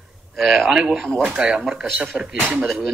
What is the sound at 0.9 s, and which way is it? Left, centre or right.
Speech, centre.